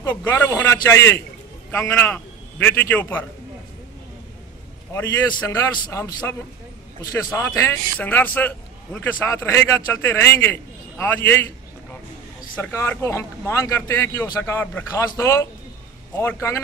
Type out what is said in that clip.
को गर्व होना चाहिए कंगना बेटी के ऊपर। और ये संघर्ष हम सब उसके साथ हैं, संघर्ष उनके साथ रहेगा, चलते रहेंगे। आज यही सरकार को हम मांग करते हैं कि वो सरकार बर्खास्त हो और कंगना।